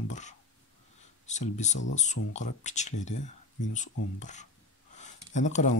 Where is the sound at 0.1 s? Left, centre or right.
Centre.